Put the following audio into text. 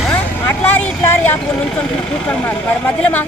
అట్లారి ఇట్లారి ఆపుకుని నుంచుంటున్నారు, కూర్చుంటున్నారు. మరి మధ్యలో మాకు.